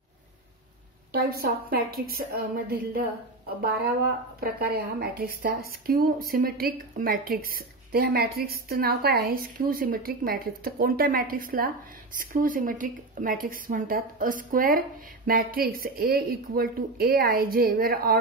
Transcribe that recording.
Types of matrix मधील 12वा प्रकार आहे हा मॅट्रिक्सचा, skew symmetric matrix. तर ह्या मॅट्रिक्सचं नाव काय आहे? Skew symmetric matrix. तर कोणत्या मॅट्रिक्सला skew symmetric matrix म्हणतात? A square matrix A equal to Aij, where.